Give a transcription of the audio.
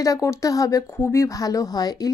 এটা করতে হবে, খুবই ভালো হয়।